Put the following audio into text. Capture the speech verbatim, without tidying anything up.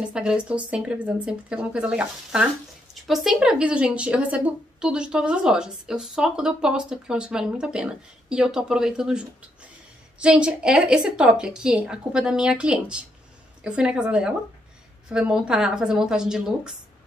No Instagram eu estou sempre avisando, sempre que tem alguma coisa legal, tá? Tipo, eu sempre aviso, gente, eu recebo tudo de todas as lojas. Eu só quando eu posto é porque eu acho que vale muito a pena. E eu tô aproveitando junto. Gente, é, esse top aqui, a culpa é da minha cliente. Eu fui na casa dela, foi montar, fazer montagem de looks.